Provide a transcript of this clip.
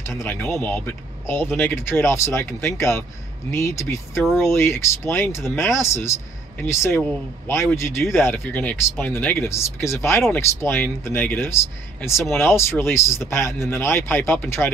Pretend that I know them all, but all the negative trade-offs that I can think of need to be thoroughly explained to the masses. And you say, well, why would you do that if you're going to explain the negatives? It's because if I don't explain the negatives and someone else releases the patent and then I pipe up and try to